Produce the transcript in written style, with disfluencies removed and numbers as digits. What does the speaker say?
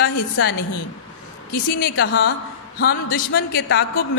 हिस्सा नहीं। किसी ने कहा, हम दुश्मन के ताक़ुब।